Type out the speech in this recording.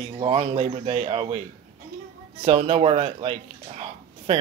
Long Labor Day a week. So no word, like,